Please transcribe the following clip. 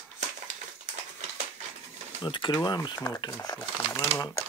Открываем, смотрим, что там. Наверное,